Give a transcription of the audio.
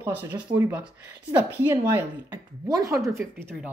Plus at just $40. This is the PNY Elite at $153.